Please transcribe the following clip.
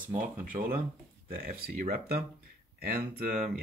Small controller, the FCE Raptor, and